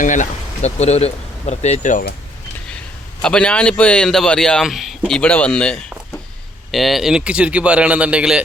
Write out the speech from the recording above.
അങ്ങനെ ഇതൊക്കെ ഒരു പ്രത്യേകിച്ച് ലോകം. അപ്പം ഞാനിപ്പോൾ എന്താ പറയുക, ഇവിടെ വന്ന് എനിക്ക് ചുരുക്കി പറയണമെന്നുണ്ടെങ്കിൽ.